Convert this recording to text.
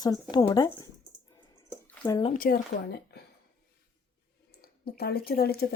സ്വല്പം കൂടെ വെള്ളം ചേർക്കുവാണ്. തളിച്ച് തളിച്ച്.